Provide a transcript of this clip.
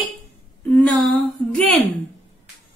न गेन.